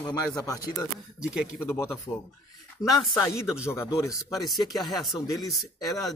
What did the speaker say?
Mais a partida de que a equipe do Botafogo. Na saída dos jogadores, parecia que a reação deles era